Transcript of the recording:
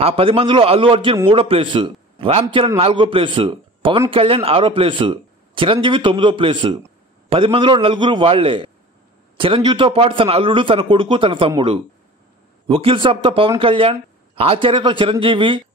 ఆ 10 మందిలో అల్లు అర్జున్ 3వ ప్లేసు, రామ్ చరణ్ 4వ ప్లేసు, పవన్ కళ్యాణ్ 6వ ప్లేసు, చిరంజీవి 9వ ప్లేసు. 10 మందిలో నలుగురు వాళ్లే. చిరంజీవితో పాటు తన అల్లుడు, తన కొడుకు, తన తమ్ముడు. వకీల్ సాబ్తో పవన్ కళ్యాణ్, ఆచార్యతో చిరంజీవి.